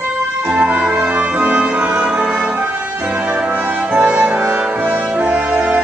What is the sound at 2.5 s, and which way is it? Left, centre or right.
Music, right.